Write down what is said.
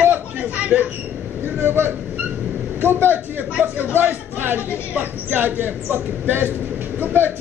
Fuck you, bitch. You know what? Go back to your fucking rice paddy, you fucking goddamn fucking bastard. Go back to